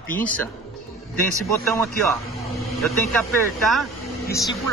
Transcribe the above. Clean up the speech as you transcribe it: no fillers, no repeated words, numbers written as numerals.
Pinça tem esse botão aqui, ó. Eu tenho que apertar e segurar.